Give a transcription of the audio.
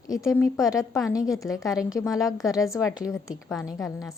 इथे मी परत पाणी घेतले, कारण की मला गरज वाटली होती पाणी घालण्यास.